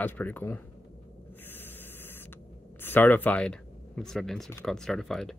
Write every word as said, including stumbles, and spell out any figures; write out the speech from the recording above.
That's pretty cool. Startified. That's what the insert's called, Startified.